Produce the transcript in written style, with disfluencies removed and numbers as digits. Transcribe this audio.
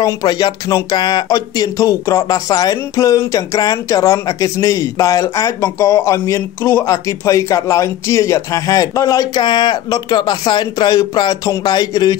រុងប្រយ័ត្នក្នុងការអុជទៀនធូបក្រដាសសែនភ្លើងចង្ក្រានចរន្តអគ្គិសនីដែលអាចបង្កឲ្យមានគ្រោះអគ្គិភ័យកើតឡើងជាយថាហេតុ។ ដោយឡែកការដុតក្រដាសសែនត្រូវប្រើធុងដែកឬ